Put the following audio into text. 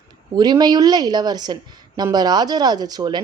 உரிமையுள்ள இளவரசன் நம்ம ராஜராஜ சோழன்.